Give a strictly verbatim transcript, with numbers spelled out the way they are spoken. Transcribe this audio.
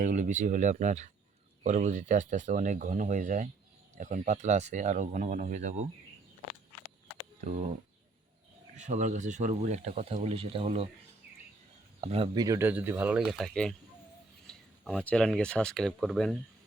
এগুলো বেশি হলে আপনার পরবর্তীতে আস্তে আস্তে অনেক ঘন হয়ে যায়। এখন পাতলা আছে, আরও ঘন ঘন হয়ে যাব। তো সবার কাছে সর্বোপরি একটা কথা বলি, সেটা হলো আপনার ভিডিওটা যদি ভালো লেগে থাকে আমার চ্যানেলকে সাবস্ক্রাইব করবেন।